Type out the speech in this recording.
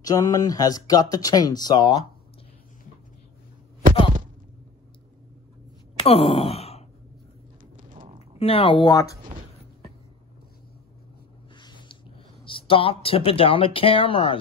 Gentleman has got the chainsaw. Oh. Now what? Stop tipping down the cameras.